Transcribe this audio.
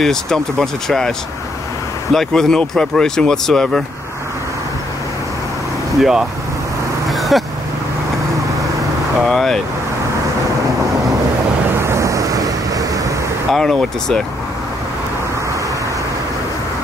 Just dumped a bunch of trash, like with no preparation whatsoever. Yeah. All right. I don't know what to say.